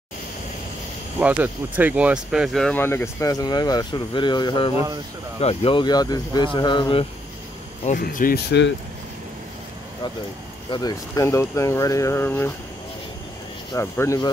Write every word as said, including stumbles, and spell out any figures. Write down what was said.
I'm out there with take one Spencer, you heard my nigga Spencer, man. You gotta shoot a video, you heard me? Got Yogi out this bitch, you heard me? On some G shit. Got the, got the extendo thing ready, you heard me? Got Brittany.